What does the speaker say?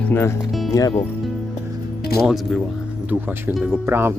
Niebo. Moc była Ducha Świętego, prawda.